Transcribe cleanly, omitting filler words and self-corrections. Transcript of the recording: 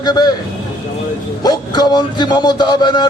মুখ্যমন্ত্রী মমতা ব্যানার্জি।